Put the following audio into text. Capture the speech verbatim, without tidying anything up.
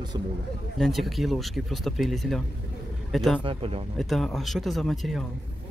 Гляньте, какие ложки, просто прелесть, гля. Это, Ясная Поляна. Это, а что это за материал?